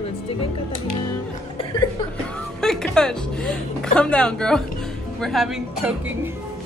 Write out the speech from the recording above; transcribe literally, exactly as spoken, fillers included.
Let's dig in, Catalina. Oh my gosh. Calm down, girl. We're having choking.